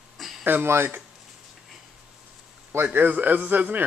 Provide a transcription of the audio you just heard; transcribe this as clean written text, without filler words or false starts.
And like as it says in here,